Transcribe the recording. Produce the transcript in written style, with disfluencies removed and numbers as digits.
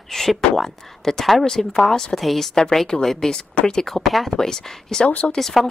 SHP-1, the tyrosine phosphatase that regulates these critical pathways, is also dysfunctional.